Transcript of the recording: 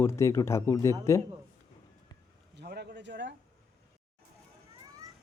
করতে, একটু ঠাকুর দেখতে। ঝগড়া করেছে ওরা।